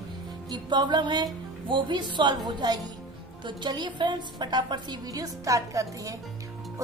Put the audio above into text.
की प्रॉब्लम है वो भी सॉल्व हो जाएगी। तो चलिए फ्रेंड्स, फटाफट से वीडियो स्टार्ट करते हैं।